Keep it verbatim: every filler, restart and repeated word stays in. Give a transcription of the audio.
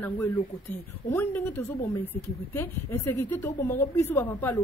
Nango eloko te. Omoni ndenge tozoboma insécurité, insécurité toboma ngo biso bapapa.